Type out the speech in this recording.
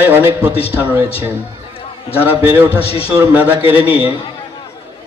অনেক প্রতিষ্ঠান রয়েছে যারা বেড়ে ওঠা শিশুর মেধা কেড়ে নিয়ে।